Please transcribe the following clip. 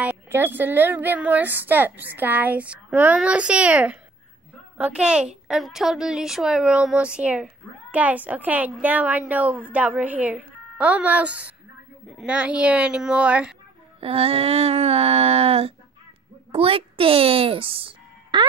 Just a little bit more steps, guys. We're almost here. Okay, I'm totally sure we're almost here. Guys, okay, now I know that we're here. Almost. Not here anymore. Quit this.